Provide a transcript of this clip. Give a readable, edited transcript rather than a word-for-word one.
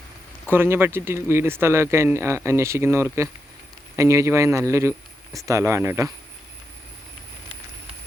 കുറഞ്ഞ ബഡ്ജറ്റിൽ വീട് സ്ഥലമൊക്കെ അന്വേഷിക്കുന്നവർക്ക് അനുയോജ്യമായ നല്ലൊരു സ്ഥലമാണ് കേട്ടോ.